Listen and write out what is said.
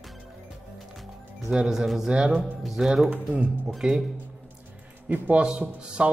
00001, ok? E posso salvar.